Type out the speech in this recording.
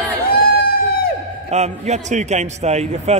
You had two games today. Your first.